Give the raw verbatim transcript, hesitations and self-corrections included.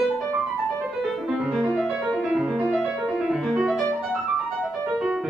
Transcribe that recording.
(no speech)